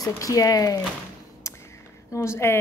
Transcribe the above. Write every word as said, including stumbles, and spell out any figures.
Isso aqui é, é.